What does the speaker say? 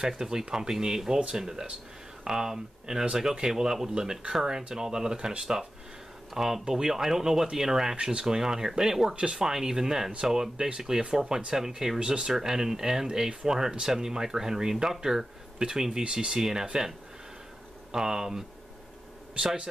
Effectively pumping the 8 volts into this. And I was like, okay, well, that would limit current and all that other kind of stuff. But I don't know what the interaction is going on here. But it worked just fine even then. So basically a 4.7K resistor and a 470 microhenry inductor between VCC and FN. So I said,